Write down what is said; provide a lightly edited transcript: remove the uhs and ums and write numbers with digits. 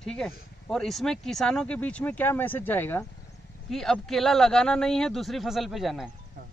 ठीक है। और इसमें किसानों के बीच में क्या मैसेज जाएगा कि अब केला लगाना नहीं है, दूसरी फसल पे जाना है।